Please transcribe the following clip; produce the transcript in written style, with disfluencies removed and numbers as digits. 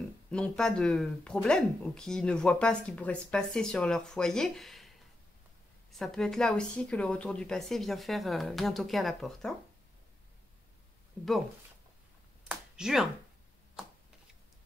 n'ont pas de problème ou qui ne voient pas ce qui pourrait se passer sur leur foyer. Ça peut être là aussi que le retour du passé vient toquer à la porte. Hein. Bon, juin.